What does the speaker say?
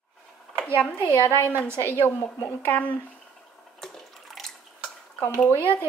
Giấm thì ở đây mình sẽ dùng một muỗng canh. Còn muối thì